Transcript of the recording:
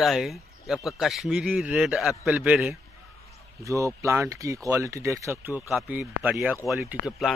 है ये आपका कश्मीरी रेड एप्पल बेर है, जो प्लांट की क्वालिटी देख सकते हो, काफ़ी बढ़िया क्वालिटी के प्लांट।